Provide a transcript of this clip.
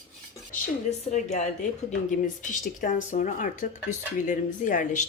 Şimdi sıra geldi. Pudingimiz piştikten sonra artık bisküvilerimizi yerleştirelim.